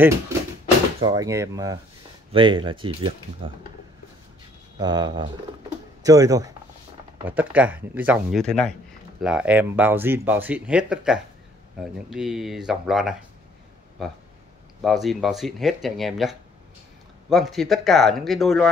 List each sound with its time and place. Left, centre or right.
1.0 s speech: centre
4.7 s speech: centre